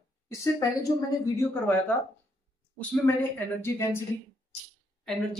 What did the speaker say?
इससे पहले जो मैंने वीडियो करवाया था उसमें मैंने energy density, energy